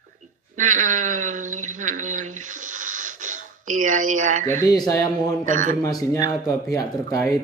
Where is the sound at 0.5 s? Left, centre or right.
Right.